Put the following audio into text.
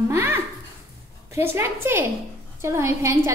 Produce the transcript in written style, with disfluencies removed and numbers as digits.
মা ফ্রেশ লাগছে? চলো আমি ফ্যান।